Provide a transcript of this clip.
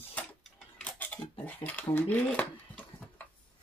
Je vais pas le faire tomber.